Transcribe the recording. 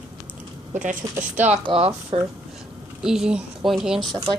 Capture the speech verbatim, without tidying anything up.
which I took the stock off for easy pointing and stuff like.